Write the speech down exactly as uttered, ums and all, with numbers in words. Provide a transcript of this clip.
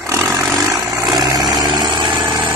(no speech)